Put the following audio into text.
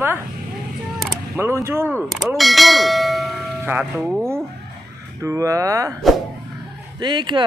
Apa? Meluncur, meluncur. 1, 2, 3.